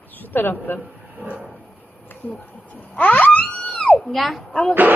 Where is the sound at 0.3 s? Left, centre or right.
Left.